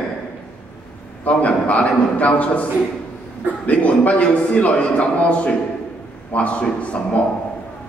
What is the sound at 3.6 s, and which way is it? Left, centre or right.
A man's voice, left.